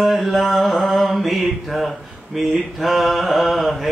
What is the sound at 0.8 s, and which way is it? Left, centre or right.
Mantra, centre.